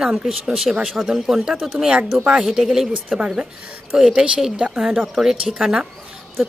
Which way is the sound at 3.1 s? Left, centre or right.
Centre.